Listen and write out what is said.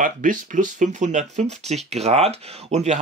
Bis plus 550 Grad und wir